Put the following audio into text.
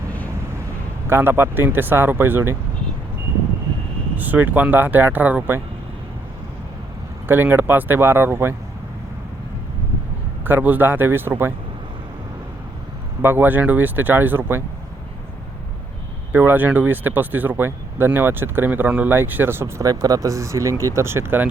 कांदापात 3 ते 6 रुपये जोडी. स्वीट कॉर्न 10 ते 18 रुपये. कलिंगड 5 ते 12 रुपये. खरबूज 10 ते 20 रुपये. भगवा झेंडू 20 ते 40 रुपये. पिवळा झेंडू 20 ते 35 रुपये. धन्यवाद शेतकरी मित्रांनो. Like, share, subscribe करा. तसेच ही लिंक इतर शेतकऱ्यांच्या.